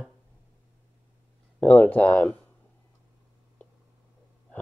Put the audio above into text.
Miller time.